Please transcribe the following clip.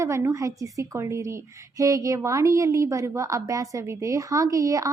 ಹೆಚ್ಚಿಸಿಕೊಳ್ಳಿರಿ. ಹೇಗೆ ವಾಣಿಯಲ್ಲಿ ಬರುವ ಅಭ್ಯಾಸವಿದೆ, ಹಾಗೆಯೇ.